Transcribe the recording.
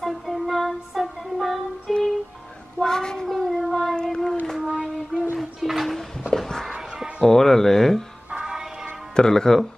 Órale, ¿eh? ¿Te relajado?